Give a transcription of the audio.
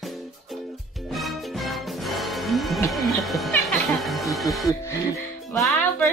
Wow,